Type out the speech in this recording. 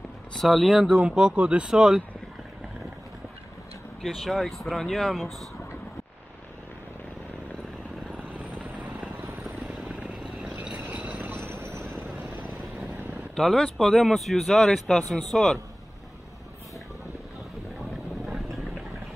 Saliendo un poco de sol, que ya extrañamos. Tal vez podemos usar este ascensor.